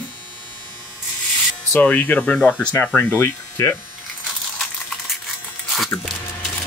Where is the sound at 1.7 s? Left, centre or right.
Left.